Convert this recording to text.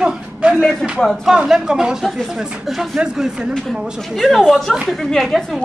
Village people. Come, let me come and wash your face first. Let's go inside. Let me come and wash your face. You know what? Just keep him here. Get him.